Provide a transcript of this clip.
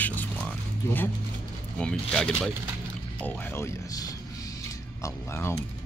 Just one. You want? Want me? Can I get a bite? Oh, hell yes. Allow me.